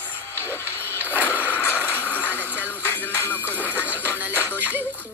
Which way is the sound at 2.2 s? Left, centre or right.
Right.